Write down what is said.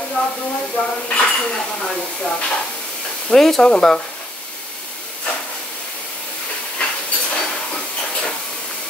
Y'all doing? Y'all don't need to clean up behind yourself. What are you talking about?